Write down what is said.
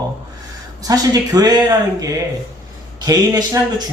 사실 이제 교회라는 게 개인의 신앙도